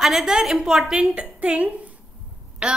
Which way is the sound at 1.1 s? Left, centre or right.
Right.